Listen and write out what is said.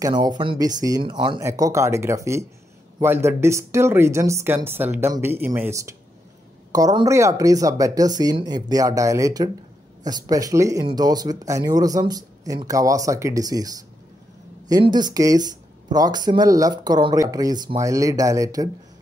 Can often be seen on echocardiography, while the distal regions can seldom be imaged. Coronary arteries are better seen if they are dilated, especially in those with aneurysms in Kawasaki disease. In this case, proximal left coronary artery is mildly dilated.